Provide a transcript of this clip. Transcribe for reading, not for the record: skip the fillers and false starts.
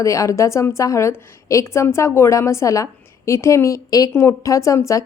अर्धा चमचा हळद, 1 चमचा गोडा मसाला, इथे मी 1 मोठा चमचा.